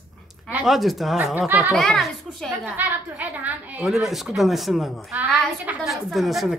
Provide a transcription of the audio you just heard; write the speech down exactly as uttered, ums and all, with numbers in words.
Waa jirtaa, ha, waa kuwa kuwa. Beenaa la isku sheegaa. Dadka qaar abti waxay dhahaan eh, Weliba isku danaysana waay. Haa, isku Isku danaysana.